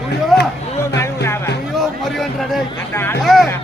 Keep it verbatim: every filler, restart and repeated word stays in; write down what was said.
ஐயோ. ஐயோ, அழுகுறா அவ. ஐயோ மரியோன்றா டேய். அந்த ஏய்.